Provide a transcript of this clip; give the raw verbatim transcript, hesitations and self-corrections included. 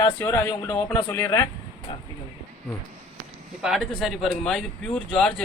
ஜாஸ்தி வரும். அதையும் உங்கள்கிட்ட ஓப்பனாக சொல்லிடுறேன். இப்போ அடுத்த சாரி பாருங்கம்மா. இது பியூர் ஜார்ஜ்.